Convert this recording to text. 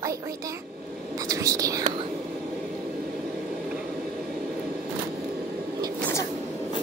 Light right there. That's where she came out.